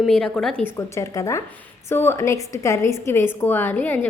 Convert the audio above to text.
మీర కూడా తీసుకొచ్చారు కదా. సో నెక్స్ట్ కర్రీస్కి వేసుకోవాలి అని.